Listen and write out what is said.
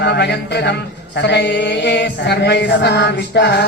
వయంత్రితం సదైः సర్వైः సమావిష్టः.